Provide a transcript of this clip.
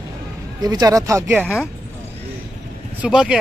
ये बेचारा थक गया है सुबह के।